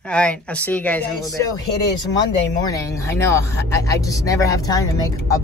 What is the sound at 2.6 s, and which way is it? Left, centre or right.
Speech, centre.